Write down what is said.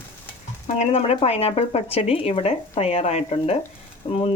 അങ്ങനെ നമ്മുടെ പൈനാപ്പിൾ പച്ചടി ഇവിടെ തയ്യാറായിട്ടുണ്ട്.